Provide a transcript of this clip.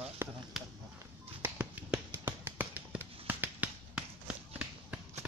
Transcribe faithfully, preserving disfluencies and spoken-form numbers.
Tuhan.